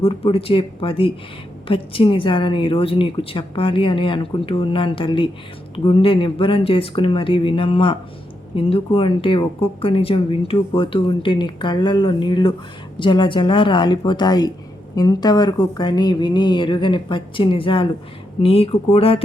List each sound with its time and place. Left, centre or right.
0.0 s speech: left